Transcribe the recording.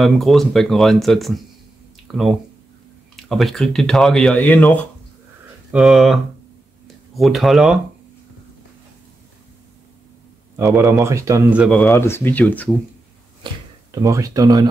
Im großen Becken reinsetzen. Genau. Aber ich krieg die Tage ja eh noch Rotala. Aber da mache ich dann ein separates Video zu. Da mache ich dann ein